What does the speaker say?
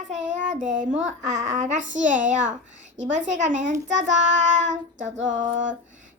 안녕하세요. 네모 아가씨예요. 이번 시간에는 짜잔! 짜잔!